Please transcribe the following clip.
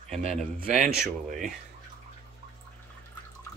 And then eventually,